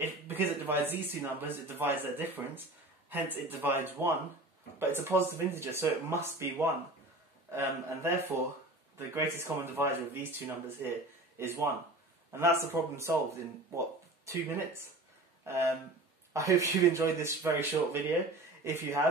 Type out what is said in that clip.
Because it divides these two numbers, it divides their difference, hence it divides 1, but it's a positive integer, so it must be 1. And therefore, the greatest common divisor of these two numbers here is 1. And that's the problem solved in, what, 2 minutes? I hope you've enjoyed this very short video. If you have,